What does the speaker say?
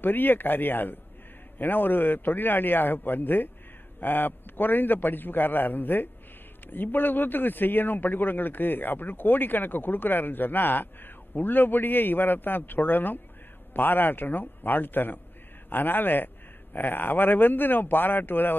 பெரிய காரியம் அது. ஏன்னா ஒரு தொழிலாளியாக வந்து குறைந்த படிப்புக்காரராக இருந்து இவ்வளவு தூரத்துக்கு செய்யணும் பள்ளிக்கூடங்களுக்கு அப்படின்னு கோடிக்கணக்கு கொடுக்குறாருன்னு சொன்னால் உள்ளபடியே இவரைத்தான் தொடணும், பாராட்டணும், வாழ்த்தணும். அதனால் அவரை வந்து நம்ம பாராட்டுவதை.